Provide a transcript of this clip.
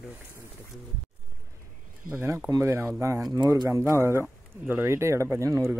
பார்த்தீங்கன்னா கொம்புத்தேன் அவல் தான் 100 கிராம் தான் வரும். இதோட வெயிட்டே எடை பார்த்தீங்கன்னா 100 கிராம்.